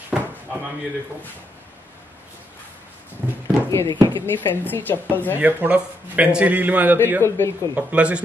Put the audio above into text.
अब मैम ये देखो, ये देखिए कितनी फैंसी चप्पल्स हैं। ये थोड़ा पेंसिल हील में आ जाती है। बिल्कुल बिल्कुल। और प्लस।